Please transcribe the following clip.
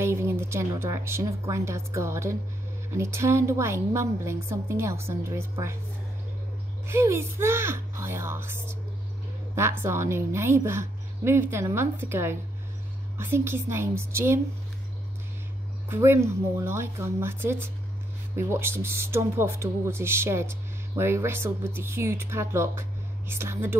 Waving in the general direction of Grandad's garden, and he turned away, mumbling something else under his breath. "Who is that?" I asked. "That's our new neighbour. Moved in a month ago. I think his name's Jim." "Grim, more like," I muttered. We watched him stomp off towards his shed, where he wrestled with the huge padlock. He slammed the door.